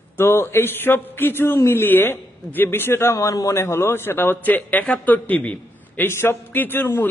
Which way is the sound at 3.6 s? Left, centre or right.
Left.